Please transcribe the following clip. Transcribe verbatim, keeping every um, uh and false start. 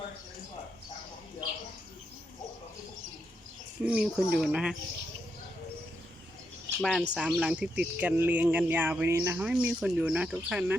ไม่มีคนอยู่นะคะ บ้านสามหลังที่ติดกันเรียงกันยาวไปนี้นะคะ ไม่มีคนอยู่นะทุกท่านนะ